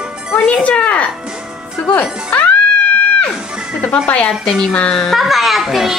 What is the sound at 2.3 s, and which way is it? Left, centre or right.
Music, left.